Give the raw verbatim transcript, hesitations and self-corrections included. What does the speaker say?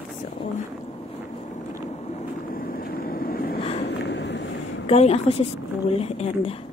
So, galing ako sa school and